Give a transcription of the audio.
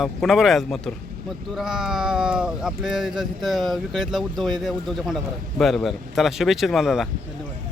कुणाबरोबर आहे आज मथुर? मथुर हा आपल्या इथं विकळीतला उद्धव आहे, त्या उद्धवच्या खोंडावर आहे. बरं बरं, चला, शुभेच्छा तुम्हाला दादा. धन्यवाद.